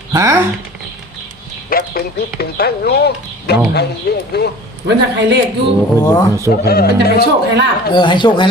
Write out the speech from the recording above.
ฮะ อยากเป็นพิษเป็นภัยอยู่ อยากให้เลขอยู่ เพิ่นอยากให้เลขอยู่ โอ้ เพิ่นอยากให้โชคให้ เพิ่นอยากให้โชคให้ลาภ เออ ให้โชคให้